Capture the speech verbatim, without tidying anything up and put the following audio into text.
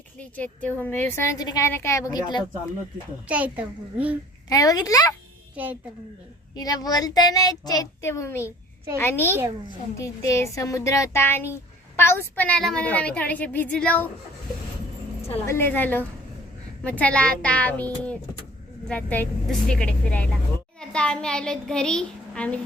बघितली चैत्यभूमी. सोना, तुम्ही काय ना काय बघितलं? चाललो तिथं. चैत्यभूमी. काय बघितलं? चैत्यभूमी. तिला बोलता नाही चैत्यभूमी. आणि तिथे समुद्र होता आणि पाऊस पण आला म्हणून आम्ही थोडेसे भिजलो, ओले झालो. मग चला, आता आम्ही जातोय दुसरीकडे फिरायला. आता आम्ही आलोय घरी. आम्ही.